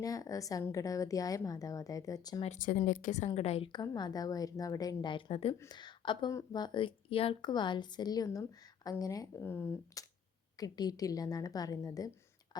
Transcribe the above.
സങ്കടവതിയായ മാതാവ്, അതായത് അച്ഛൻ മരിച്ചതിന്റെയൊക്കെ സങ്കടമായിരിക്കാം, മാതാവായിരുന്നു അവിടെ ഉണ്ടായിരുന്നത്. അപ്പം ഇയാൾക്ക് വാത്സല്യമൊന്നും അങ്ങനെ കിട്ടിയിട്ടില്ല എന്നാണ് പറയുന്നത്.